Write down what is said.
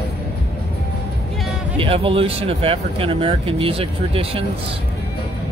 The evolution of African American music traditions.